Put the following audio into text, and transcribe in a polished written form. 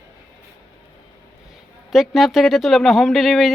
টেকনাফ থেকে তেঁতুলিয়া আপনার home delivery.